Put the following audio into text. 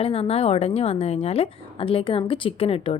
നന്നായി ഉടഞ്ഞു വന്നു കഴിഞ്ഞാൽ അതിലേക്ക് നമുക്ക് ചിക്കൻ ഇട്ട് കൊടുക്കാം.